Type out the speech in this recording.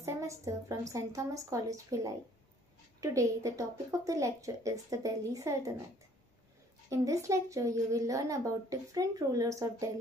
Semester from St. Thomas College, Bhilai. Today, the topic of the lecture is the Delhi Sultanate. In this lecture, you will learn about different rulers of Delhi.